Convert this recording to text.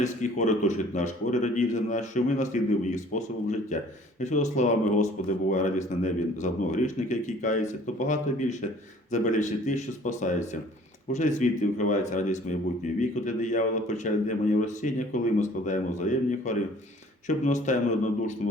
Ангельські хори оточують наш хор і радіють за нас, що ми наслідуємо їх способом життя. Якщо, за словами Господа, буває радість на небі за одного грішника, який кається, то багато більше за безлічі тих, що спасаються. Уже звідти вкривається радість майбутнього віку для диявола, печаль демонів розсіяння, коли ми складаємо взаємні хори, щоб неостайно однодушному.